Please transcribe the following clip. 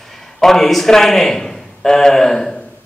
On je iz Krajine.